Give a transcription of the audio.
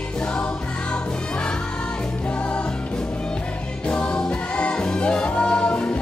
No mountain high enough, ain't no valley low.